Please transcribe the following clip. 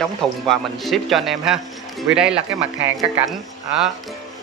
Đóng thùng và mình ship cho anh em ha. Vì đây là cái mặt hàng cá cảnh đó.